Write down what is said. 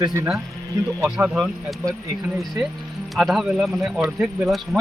না, কিন্তু অসাধারণ। একবার এখানে এসে আধা বেলা মানে অর্ধেক বেলা সময়।